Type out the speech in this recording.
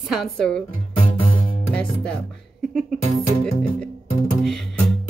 Sounds so messed up.